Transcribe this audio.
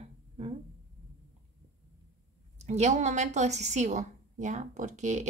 Y es un momento decisivo, ¿ya? Porque